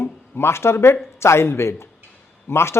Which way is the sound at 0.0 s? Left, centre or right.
Left.